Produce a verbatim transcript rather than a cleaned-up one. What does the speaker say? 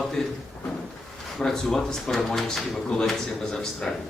Працювати з парамонівськими колекціями з Австралії.